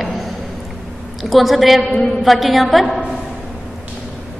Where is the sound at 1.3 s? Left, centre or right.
Centre.